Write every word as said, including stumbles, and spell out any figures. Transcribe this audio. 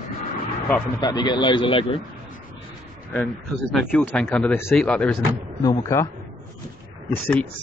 Apart from the fact that you get loads of legroom. And because there's no fuel tank under this seat like there is in a normal car, your seats